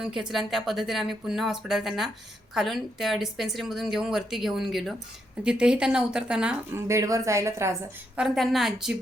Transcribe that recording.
खेचलं आणि त्या पद्धतीने आम्ही पुन्हा हॉस्पिटल त्यांना खालून त्या डिस्पेन्सरीमधून घेऊन वरती घेऊन गेलो. तिथेही त्यांना उतरताना बेडवर जायला त्रास, कारण त्यांना अजिबात.